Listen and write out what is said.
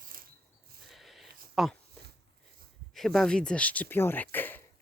O, chyba widzę szczypiorek.